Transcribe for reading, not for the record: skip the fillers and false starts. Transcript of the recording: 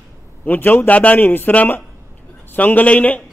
હું જઉં દાદાની નિશ્રામાં સંઘ લઈને.